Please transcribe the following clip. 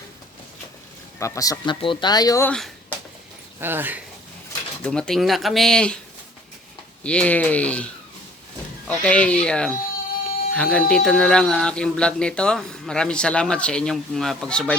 Papasok na po tayo. Dumating na kami. Yay! Okay, hanggang dito na lang ang aking vlog nito. Maraming salamat sa inyong pagsubay.